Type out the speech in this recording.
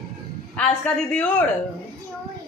आज का दीदी उड़।